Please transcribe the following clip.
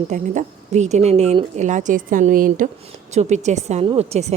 ఉంటాం కదా, వీటిని నేను ఎలా చేస్తాను ఏంటో చూపించేస్తాను, వచ్చేసాను.